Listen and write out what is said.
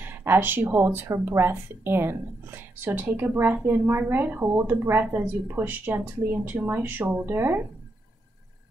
As she holds her breath in. So take a breath in, Margaret. Hold the breath as you push gently into my shoulder.